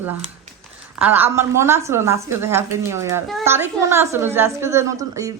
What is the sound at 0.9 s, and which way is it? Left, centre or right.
A woman's voice, centre.